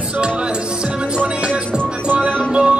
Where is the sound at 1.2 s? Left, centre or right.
Right.